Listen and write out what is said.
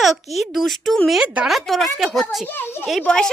কি দুষ্টু মেয়ে, দাঁড়া তোর আজকে হচ্ছে এই বয়সে।